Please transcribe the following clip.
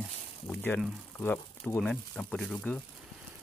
Hujan kerap turun kan tanpa diduga.